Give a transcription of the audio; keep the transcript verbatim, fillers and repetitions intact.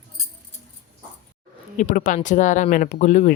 ఇప్పుడు పంచదార, మినపగుళ్ళు.